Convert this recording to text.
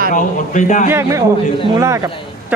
เราอดไม่ได้ แยกไม่ออกมูล่ากับ